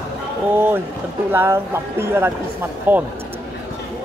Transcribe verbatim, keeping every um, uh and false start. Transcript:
អូយ បន្ទុឡើងដប់ពីរបាទពីស្មាតផន។